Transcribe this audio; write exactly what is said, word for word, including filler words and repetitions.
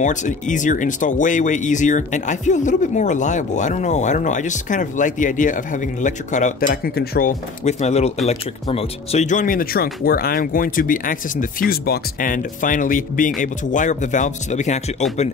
It's an easier install, way, way easier. And I feel a little bit more reliable. I don't know. I don't know. I just kind of like the idea of having an electric cutout that I can control with my little electric remote. So you join me in the trunk where I'm going to be accessing the fuse box and finally being able to wire up the valves so that we can actually open